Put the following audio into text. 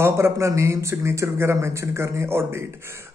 वहां पर अपना नेम, सिग्नेचर वगैरह मेंशन करने और डेट।